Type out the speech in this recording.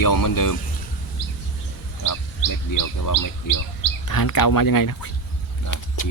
ยวเหมือนเดิม ครับเม็ดเดียวแต่ว่าเม็ดเดียว ทหารเก่ามายังไงนะ นะ